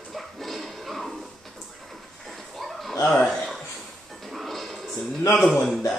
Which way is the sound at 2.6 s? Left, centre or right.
Centre.